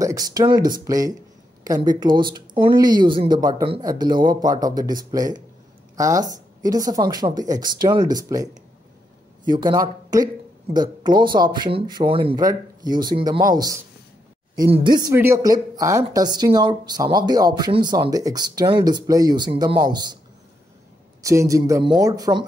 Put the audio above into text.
The external display can be closed only using the button at the lower part of the display, as it is a function of the external display. You cannot click the close option shown in red using the mouse. In this video clip, I am testing out some of the options on the external display using the mouse. Changing the mode from